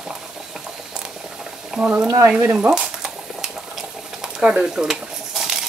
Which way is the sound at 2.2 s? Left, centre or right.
Right.